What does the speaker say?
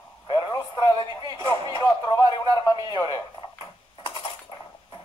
Perlustra l'edificio fino a trovare un'arma migliore.